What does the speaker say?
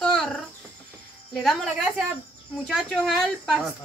Le damos las gracias, muchachos, al pastor.